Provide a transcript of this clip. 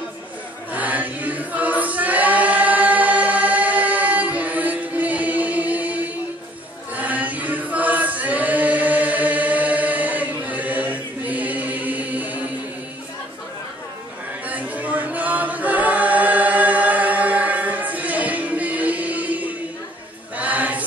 Thank you for staying with me. Thank you for staying with me. Thanks for not hurting me. Thanks.